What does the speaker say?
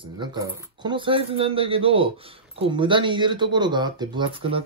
なんか、このサイズなんだけど、こう無駄に入れるところがあって分厚くなっ